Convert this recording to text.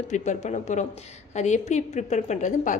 Prepare பண்ண போகிறோம். அது எப்படி ப்ரிப்பேர் பண்ணுறதுன்னு பார்க்க.